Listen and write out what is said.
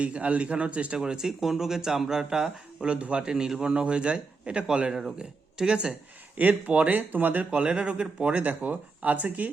লেখানোর চেষ্টা করেছি। কোন রোগের চামড়াটা হলো ধোঁয়াটে নীলবর্ণ হয়ে যায়? এটা কলেরা রোগে, ঠিক আছে। এরপরে তোমাদের কলেরা রোগের পরে দেখো আছে কি?